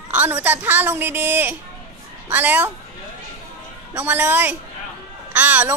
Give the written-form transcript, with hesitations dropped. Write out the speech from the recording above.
เอาหนูจัดท่าลงดีๆ มาเร็ว ลงมาเลย ลง